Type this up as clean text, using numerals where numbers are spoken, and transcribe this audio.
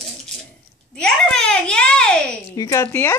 The Enderman! Yay! You got the